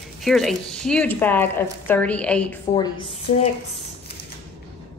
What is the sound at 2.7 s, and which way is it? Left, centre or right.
Speech, centre.